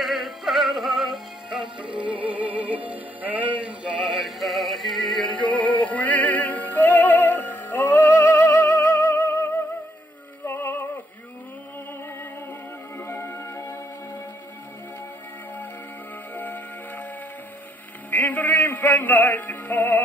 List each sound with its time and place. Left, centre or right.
0.0 s synthetic singing: centre
1.6 s music: right
2.1 s music: centre
4.1 s synthetic singing: centre
5.2 s music: centre
10.4 s synthetic singing: left
13.0 s music: left
16.3 s music: left
18.1 s music: left